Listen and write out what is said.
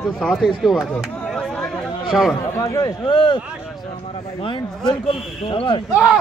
जो साथ है इसके वो आ जाओ। शाबाश। बिल्कुल।